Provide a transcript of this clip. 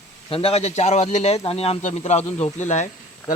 संध्याकाळचे 4 वाजलेले आहेत आणि आमचा मित्र अजून झोपलेला आहे. त्याला.